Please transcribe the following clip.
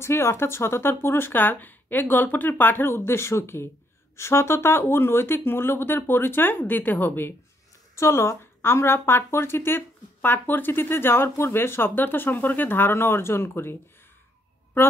অর্থাৎ সততার পুরস্কার, এই গল্পটির পাঠের উদ্দেশ্য কী? সততা ও নৈতিক মূল্যবোধের পরিচয় দিতে হবে। চলো আমরা পাঠ পরিচিতিতে যাওয়ার পূর্বে শব্দার্থ সম্পর্কে ধারণা অর্জন করি।